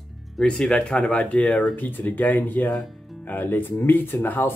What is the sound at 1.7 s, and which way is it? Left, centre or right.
Speech, left.